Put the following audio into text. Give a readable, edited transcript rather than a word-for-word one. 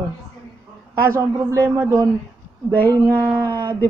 Kaso ang problema doon, dahil nga.